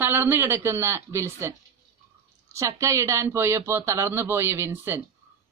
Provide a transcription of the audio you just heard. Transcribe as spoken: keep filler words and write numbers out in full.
തളർന്നു കിടക്കുന്ന വിൽസൺ, ചക്കയിടാൻ പോയപ്പോ തളർന്നു പോയ വിൻസൻ.